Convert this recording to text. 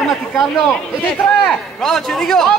Fermati, Carlo! Siete in tre! Bravo, Cerigo!